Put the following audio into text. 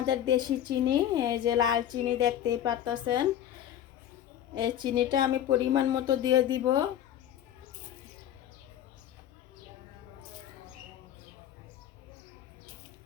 আমাদের দেশি চিনি, এই যে লাল চিনি দেখতেই পারতেছেন। এই চিনিটা আমি পরিমাণ মতো দিয়ে দিব।